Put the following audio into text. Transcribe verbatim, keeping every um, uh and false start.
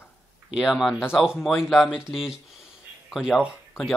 Ja, Mann, das ist auch ein Moinklan-Mitglied. Könnt ihr auch, könnt ihr